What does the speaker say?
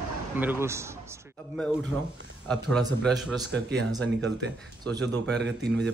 मेरे को। अब मैं उठ रहा हूँ, अब थोड़ा सा ब्रश व्रश करके यहाँ से निकलते हैं। सोचो दोपहर के 3 बजे।